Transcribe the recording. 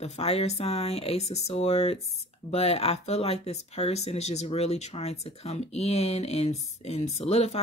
The fire sign, Ace of Swords. But I feel like this person is just really trying to come in and solidify.